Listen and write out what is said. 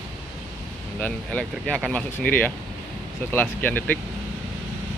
Dan elektriknya akan masuk sendiri ya setelah sekian detik.